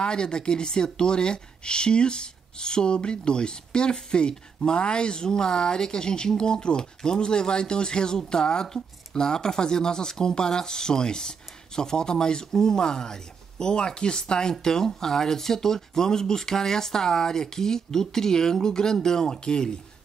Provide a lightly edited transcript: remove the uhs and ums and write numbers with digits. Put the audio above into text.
Área daquele setor é x sobre 2. Perfeito. Mais uma área que a gente encontrou. Vamos levar então esse resultado lá para fazer nossas comparações. Só falta mais uma área. Bom, aqui está então a área do setor. Vamos buscar esta área aqui do triângulo grandão, aquele.